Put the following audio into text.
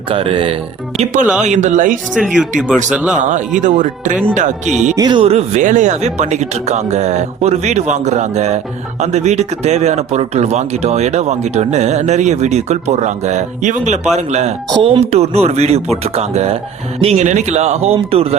இருக்காரு. இப்பெல்லாம் இந்த லைஃப் ஸ்டைல் யூடியூபர்ஸ் எல்லாம் இத ஒரு ட்ரெண்ட் ஆக்கி இது ஒரு வேலையாவே பண்ணிக்கிட்டு இருக்காங்க. ஒரு வீடு வாங்குறாங்க, அந்த வீடுக்கு தேவையான பொருட்கள் வாங்கிட்டோம், இடம் வாங்கிட்டோம்னு நிறைய வீடியோக்கள் போடுறாங்க. இவங்களை பாருங்களேன், ஹோம் டூர்னு ஒரு வீடியோ போட்டிருக்காங்க. நீங்க நினைக்கலாம் ஹோம் டூர்.